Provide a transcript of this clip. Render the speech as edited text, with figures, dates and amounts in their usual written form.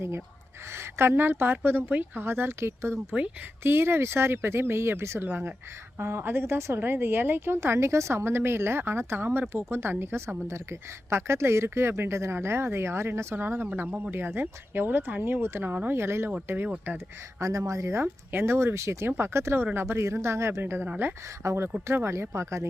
கண்ணால் பார்ப்பதும் பொய், காதால் கேட்பதும் பொய், தீர விசாரிப்பதே மெய் அப்படி சொல்லுவாங்க. அதுக்கு தான் சொல்கிறேன், இந்த இலைக்கும் தண்ணிக்கும் சம்மந்தமே இல்லை. ஆனால் தாமரை பூக்கும் தண்ணிக்கும் சம்மந்தம் இருக்குது. பக்கத்தில் இருக்குது அப்படின்றதுனால அதை யார் என்ன சொன்னாலும் நம்ம நம்ப முடியாது. எவ்வளோ தண்ணி ஊற்றினாலும் இலையில ஒட்டவே ஒட்டாது. அந்த மாதிரி தான் எந்த ஒரு விஷயத்தையும் பக்கத்தில் ஒரு நபர் இருந்தாங்க அப்படின்றதுனால அவங்கள குற்றவாளியாக பார்க்காதீங்க.